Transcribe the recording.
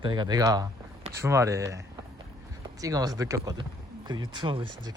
내가 주말에 찍으면서 느꼈거든. 그 유튜버도 진짜.